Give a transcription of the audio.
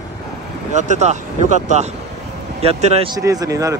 やってた。よかった。やってないシリーズになる。